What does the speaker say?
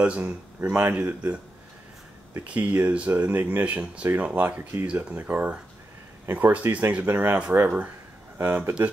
And remind you that the key is in the ignition, so you don't lock your keys up in the car. And of course, these things have been around forever, but this